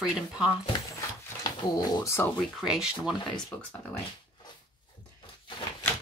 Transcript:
Freedom Path or Soul Recreation, one of those books, by the way.